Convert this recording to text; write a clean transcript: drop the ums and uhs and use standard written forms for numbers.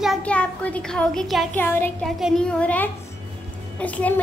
जाके आपको दिखाओगे क्या क्या हो रहा है, क्या क्या नहीं हो रहा है, इसलिए।